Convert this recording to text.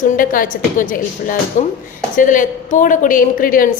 சுண்டை காய்ச்சதுக்கு கொஞ்சம் ஹெல்ப்ஃபுல்லாக இருக்கும். ஸோ இதில் போடக்கூடிய இன்க்ரீடியன்ட்ஸ்.